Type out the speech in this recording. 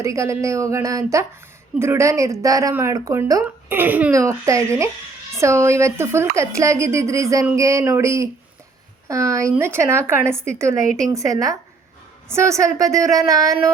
ಬರಿಗಾಲಲ್ಲೇ ಹೋಗೋಣ ಅಂತ ದೃಢ ನಿರ್ಧಾರ ಮಾಡಿಕೊಂಡು ಹೋಗ್ತಾಯಿದ್ದೀನಿ. ಸೊ ಇವತ್ತು ಫುಲ್ ಕತ್ಲಾಗಿದ್ದಿದ್ದು ರೀಸನ್ಗೆ ನೋಡಿ ಇನ್ನೂ ಚೆನ್ನಾಗಿ ಕಾಣಿಸ್ತಿತ್ತು ಲೈಟಿಂಗ್ಸ್ ಎಲ್ಲ. ಸೊ ಸ್ವಲ್ಪ ದೂರ ನಾನು.